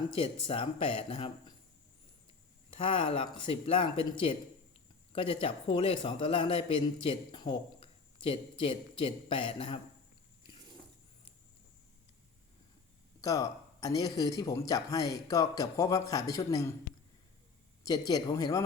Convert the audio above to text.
7 3 8 นะครับ ถ้าหลัก 10 ล่างเป็น 7 ก็จะจับคู่เลข 2 ตัวล่างได้เป็น 7 6 7 7 7 8 นะครับ ก็อันนี้ก็คือที่ผมจับให้ก็เกือบครบครับขาดไปชุดหนึ่ง77 ผมเห็นว่า